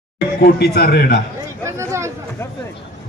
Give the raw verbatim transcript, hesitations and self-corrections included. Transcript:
कोटीचा रेडा.